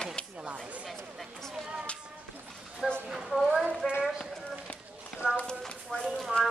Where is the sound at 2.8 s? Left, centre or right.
Centre.